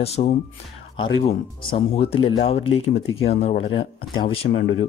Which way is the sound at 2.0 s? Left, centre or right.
Left.